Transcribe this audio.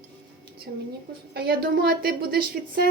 Це мені. А я думала, ти будеш від себе.